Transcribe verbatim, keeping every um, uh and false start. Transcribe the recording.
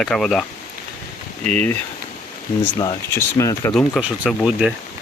Така вода. І не знаю, щось в мене така думка, що це буде.